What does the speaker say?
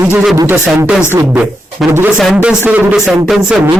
যে দুটো সেন্টেন্স লিখবে, মানে দুটো সেন্টেন্স লিখে দুটো সেন্টেন্সের।